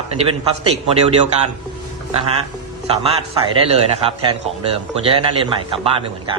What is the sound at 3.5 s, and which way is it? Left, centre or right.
Speech, centre.